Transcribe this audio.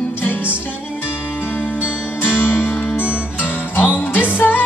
Take a stand on this side.